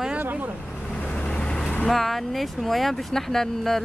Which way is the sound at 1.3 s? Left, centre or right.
Centre.